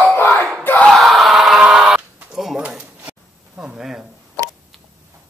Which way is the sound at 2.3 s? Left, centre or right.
Centre.